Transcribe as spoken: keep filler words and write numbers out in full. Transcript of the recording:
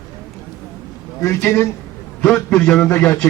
Ülkenin dört bir yanında gerçek.